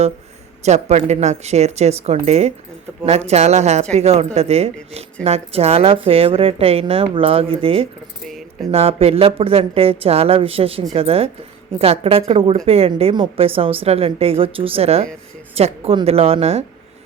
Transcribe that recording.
చెప్పండి, నాకు షేర్ చేసుకోండి. నాకు చాలా హ్యాపీగా ఉంటుంది. నాకు చాలా ఫేవరెట్ అయిన వ్లాగ్ ఇది. నా పెళ్ళప్పుడుదంటే చాలా విశేషం కదా. ఇంకా అక్కడక్కడ ఊడిపోయండి 30 సంవత్సరాలు అంటే. ఇగో చూసారా, చెక్క ఉంది లోన.